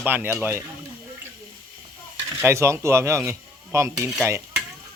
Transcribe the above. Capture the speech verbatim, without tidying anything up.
บ้านเนี่ยอร่อย ไก่สองตัวพี่น้องนี่พร้อมตีนไก่